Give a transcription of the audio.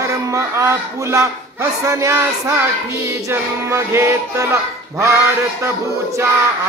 धर्म आपुला हसण्यासाठी जन्म घेतला भारत भूच्या.